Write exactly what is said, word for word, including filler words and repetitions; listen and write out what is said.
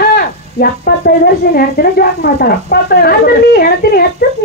ಎಪ್ಪತ್ತೈದು ವರ್ಷ ನಿನ್ ಹೆಂಡತಿನ ಜೋಕ್ ಮಾಡ್ತಾಳ. ಅಂದ್ರೆ ನೀ ಹೆಂಡತಿನ ಹೆಚ್ಚ.